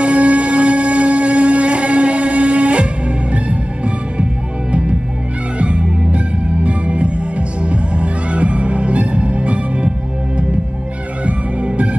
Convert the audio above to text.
(no speech)